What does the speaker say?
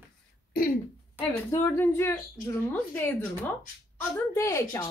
Evet, dördüncü durumumuz D durumu. Adın D eki.